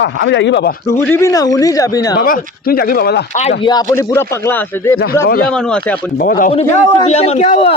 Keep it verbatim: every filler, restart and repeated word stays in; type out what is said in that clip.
আমি যাই বাবা। শুনিবি না, শুনি যাবি না। বাবা, তুই যাবি বাবা, যা। আইয়া, আপুনি পুৰা পাগলা আছে দে, পুৰা বিয়া যা, বাবা, যা। মানুহ আছে আপুনি। বাবা, যাও। আপুনি বিয়া মানুহ। क्या हुआ?